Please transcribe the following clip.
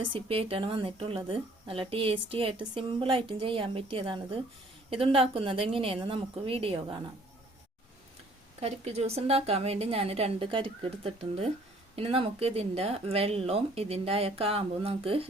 Recipe ആയിട്ടാണ് വന്നിട്ടുള്ളത്. നല്ല ടേസ്റ്റി ആയിട്ട് സിമ്പിളായിട്ടും ചെയ്യാൻ പറ്റിയതാണിത്. ഇതുണ്ടാക്കുന്നത് എങ്ങനെയെന്ന് നമുക്ക് വീഡിയോ കാണാം. കരിക്ക് ജ്യൂസ് ഉണ്ടാക്കാൻ വേണ്ടി ഞാൻ 2 കരിക്ക് എടുത്തിട്ടുണ്ട്. ഇനി നമുക്ക് ഇതിന്റെ വെള്ളവും ഇതിന്റെ ആയ കാമ്പും നമുക്ക്